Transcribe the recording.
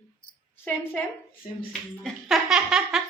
Same same. Same same.